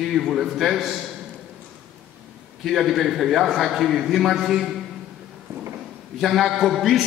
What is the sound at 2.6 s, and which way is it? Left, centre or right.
A man's voice, centre.